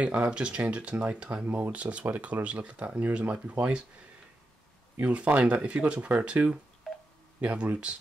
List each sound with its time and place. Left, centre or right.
0.0 s speech: right
5.0 s speech: right
6.8 s telephone dialing: centre
7.3 s speech: right